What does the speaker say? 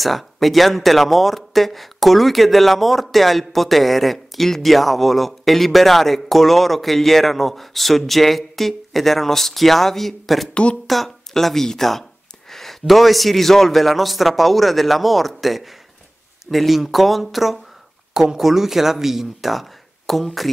Mediante la morte, colui che della morte ha il potere, il diavolo, e liberare coloro che gli erano soggetti ed erano schiavi per tutta la vita. Dove si risolve la nostra paura della morte? Nell'incontro con colui che l'ha vinta, con Cristo.